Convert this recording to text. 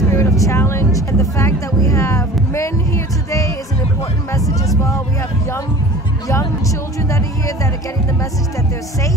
Spirit of challenge, and the fact that we have men here today is an important message as well. We have young children that are here that are getting the message that they're safe.